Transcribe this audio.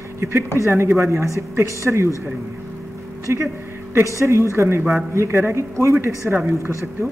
Effect पे जाने के बाद यहाँ से टेक्सचर यूज़ करेंगे, ठीक है। टेक्सचर यूज़ करने के बाद ये कह रहा है कि कोई भी टेक्सचर आप यूज़ कर सकते हो।